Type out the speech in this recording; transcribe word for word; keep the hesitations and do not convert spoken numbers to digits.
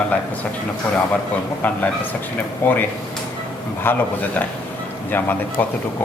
লাইপোসাকশনের পরে আবার করব, কারণ লাইপোসাকশনের পরে ভালো বোঝা যায় যে আমাদের কতটুকু।